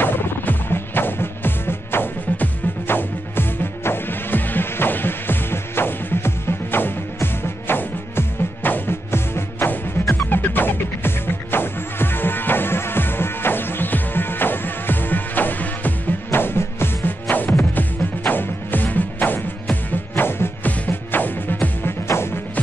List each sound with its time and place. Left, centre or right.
0.0 s music: left
22.0 s music: left